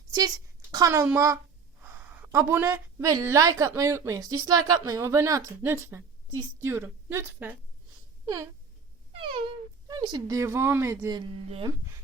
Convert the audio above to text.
Siz kanalıma abone ve like atmayı unutmayın. Dislike atmayın, abone atın lütfen. İstiyorum lütfen. Neyse, devam edelim.